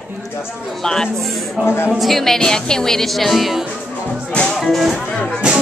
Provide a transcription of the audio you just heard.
Lots. Too many. I can't wait to show you.